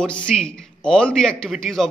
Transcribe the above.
Oversee all the activities of